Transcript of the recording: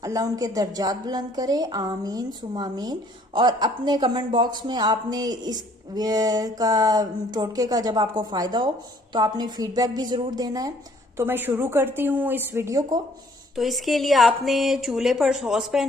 अल्लाह उनके दर्जात बुलंद करे, आमीन सुम आमीन। और अपने कमेंट बॉक्स में आपने इस का टोटके का जब आपको फ़ायदा हो तो आपने फीडबैक भी ज़रूर देना है। तो मैं शुरू करती हूँ इस वीडियो को। तो इसके लिए आपने चूल्हे पर सॉस पैन।